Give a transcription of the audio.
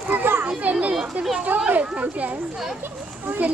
Det ser lite för stor ut kanske. Det ser